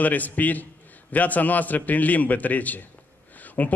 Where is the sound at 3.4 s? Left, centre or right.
Left.